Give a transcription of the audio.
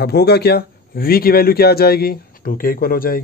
अब होगा क्या, v की वैल्यू क्या आ जाएगी, 2 के इक्वल हो जाएगी।